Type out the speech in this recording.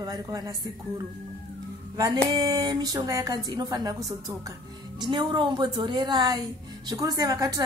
Variko vana sekuru vane mishonga yakanzi inofanira kuzodzoka. Ndine urombo, dzorerai, zvikuru sei vakatora.